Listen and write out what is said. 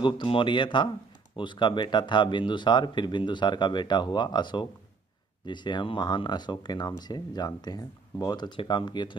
गुप्त मौर्य था, उसका बेटा था बिंदुसार, फिर बिंदुसार का बेटा हुआ अशोक, जिसे हम महान अशोक के नाम से जानते हैं। बहुत अच्छे काम किए थे।